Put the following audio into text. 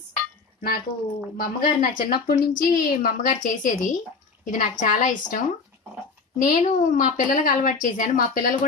నాకు మా అమ్మగారు నా చిన్నప్పటి నుంచి మా అమ్మగారు చేసేది ఇది నాకు చాలా ఇష్టం. నేను మా పిల్లలకు అలవాటు చేశాను. మా పిల్లలు కూడా.